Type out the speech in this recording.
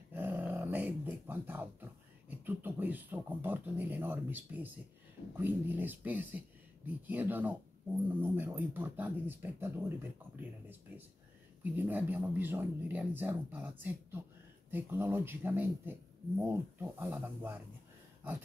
LED e quant'altro, e tutto questo comporta delle enormi spese. Quindi le spese richiedono un numero importante di spettatori per coprire le spese. Quindi noi abbiamo bisogno di realizzare un palazzetto tecnologicamente molto all'avanguardia.